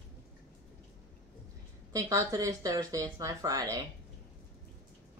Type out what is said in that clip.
Thank God today's Thursday. It's my Friday.